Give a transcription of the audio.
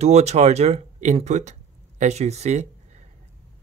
Dual charger input, as you see.